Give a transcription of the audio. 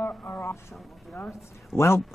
Well,